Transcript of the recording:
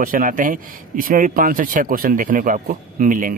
Question आते हैं। इसमें भी 5 से 6 क्वेश्चन देखने को आपको मिलेंगे।